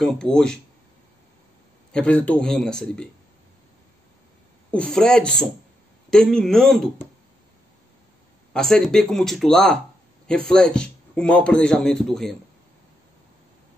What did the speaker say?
Campo hoje representou o Remo na Série B. O Fredson, terminando a Série B como titular, reflete o mau planejamento do Remo.